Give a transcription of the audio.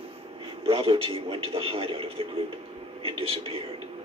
Bravo team went to the hideout of the group and disappeared.